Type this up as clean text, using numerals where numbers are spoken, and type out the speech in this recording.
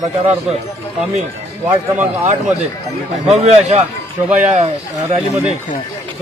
प्रचारार्थ आम्ही वार्ड क्रमांक 8 मध्ये भव्य अशा शोभा या रॅलीमध्ये.